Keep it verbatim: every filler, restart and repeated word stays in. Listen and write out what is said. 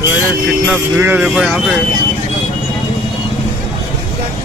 कितना भीड़ है देखो यहाँ पे।